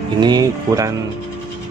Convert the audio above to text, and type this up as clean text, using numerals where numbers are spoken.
Ini ukuran.